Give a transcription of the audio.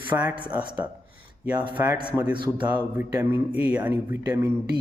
Fats असतात. या फॅट्समध्ये सुद्धा व्हिटॅमिन ए आणि व्हिटॅमिन डी.